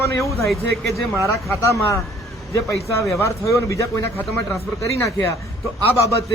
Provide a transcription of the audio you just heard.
એવું થાય છે કે જે મારા ખાતામાં જે પૈસા વ્યવહાર થયો અને બીજા કોઈના ખાતામાં ટ્રાન્સફર કરી નાખ્યા, તો આ બાબતે.